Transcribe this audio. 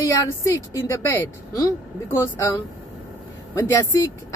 They are sick in the bed, Because when they are sick,